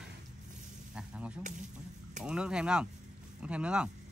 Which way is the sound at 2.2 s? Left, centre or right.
Centre.